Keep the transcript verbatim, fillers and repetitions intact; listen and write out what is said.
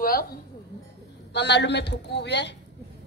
Well, Mamalume Phukubye.